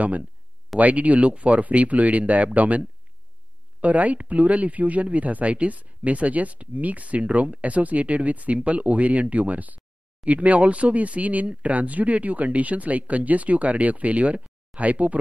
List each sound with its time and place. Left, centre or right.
0.7 s speech: right
3.8 s speech: right